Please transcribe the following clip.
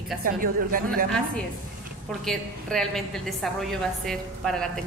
Cambio de organigrama. Así es, porque realmente el desarrollo va a ser para la tecnología.